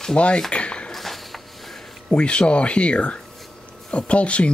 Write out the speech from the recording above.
Like we saw here, a pulsing